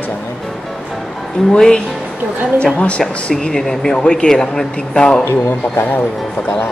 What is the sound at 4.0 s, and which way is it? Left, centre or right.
Speech, left.